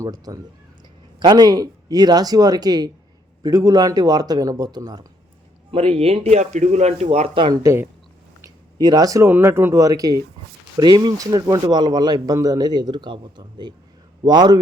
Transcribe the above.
కనబడుతుంది. కానీ ఈ రాశి వారికి పిడుగు లాంటి వార్త వినబోతున్నారు. మరి ఏంటి ఆ పిడుగు లాంటి వార్త అంటే, ఈ రాశిలో ఉన్నటువంటి వారికి ప్రేమించినటువంటి వాళ్ళ వల్ల ఇబ్బంది అనేది ఎదురు కాబోతుంది. వారు.